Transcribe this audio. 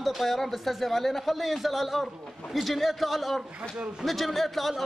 طيران بيستسلم علينا، خليه ينزل على الأرض، يجي نقتله على الأرض، نجي نقتله على الأرض.